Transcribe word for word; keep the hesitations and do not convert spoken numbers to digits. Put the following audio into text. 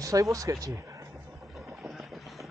Say what's sketchy?